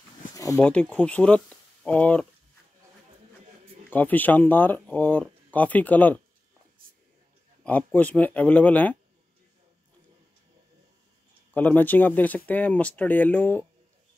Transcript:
बहुत ही खूबसूरत और काफ़ी शानदार और काफ़ी कलर आपको इसमें अवेलेबल हैं। कलर मैचिंग आप देख सकते हैं, मस्टर्ड येलो।